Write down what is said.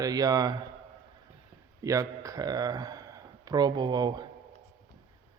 Я як пробував.